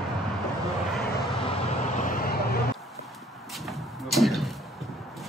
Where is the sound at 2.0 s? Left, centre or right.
Left.